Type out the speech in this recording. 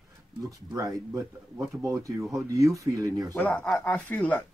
Looks bright, but what about you? How do you feel in yourself? Well, I feel that.